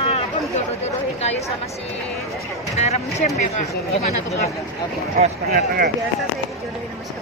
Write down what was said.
Apa jodoh-jodohin Kayu sama si Remcem ya, Kak? Gimana tuh, Kak? Oh, setengah-tengah. Biasa saya dijodohin sama siapa.